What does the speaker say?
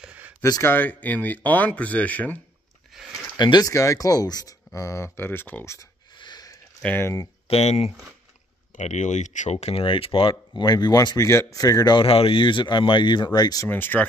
This guy in the on position, and this guy closed. That is closed. And then ideally choke in the right spot. Maybe once we get figured out how to use it, I might even write some instructions.